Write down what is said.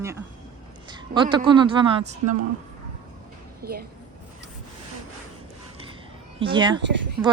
Ні. От таку на 12 нема. Є. Є. Тут ще щось.